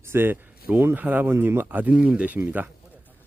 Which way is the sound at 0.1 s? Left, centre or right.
Right.